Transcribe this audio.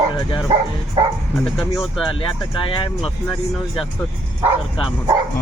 1500 होते. आता कमी होत आले. आता काय आहे, मशनरीनं जास्त तर काम होतं.